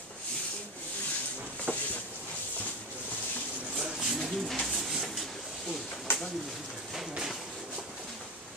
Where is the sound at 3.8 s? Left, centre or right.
Centre.